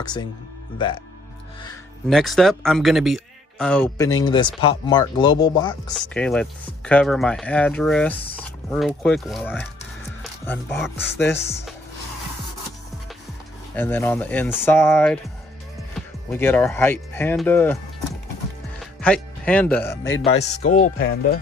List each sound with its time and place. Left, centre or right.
0.0 s speech: centre
2.0 s speech: centre
13.7 s speech: centre
16.3 s speech: centre
18.8 s speech: centre
20.3 s speech: left